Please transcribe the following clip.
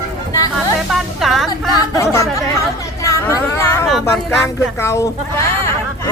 มาแต่บ้านกลางค่ะ บ้าน อ้าวบ้านกลางคือเก่า